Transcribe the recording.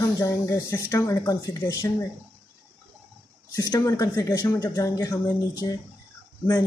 हम जाएंगे system and configuration में। System and configuration में जब जाएंगे हमें नीचे मेन्यू।